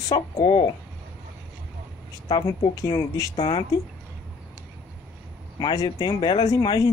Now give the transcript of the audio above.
Socó. Estava um pouquinho distante, mas eu tenho belas imagens.